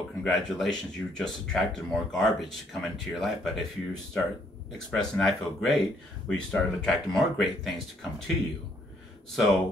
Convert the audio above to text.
Congratulations, you just attracted more garbage to come into your life. But if you start expressing, I feel great, well, you start attracting more great things to come to you. So